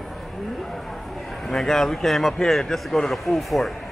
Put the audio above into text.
Man, guys, we came up here just to go to the food court.